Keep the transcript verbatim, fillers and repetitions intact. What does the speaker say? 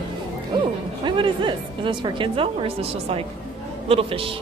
Ooh, wait, what is this? Is this for kids though, or is this just like little fish?